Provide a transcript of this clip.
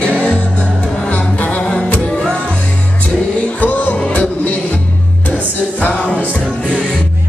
Take hold of me, blessed powers that be.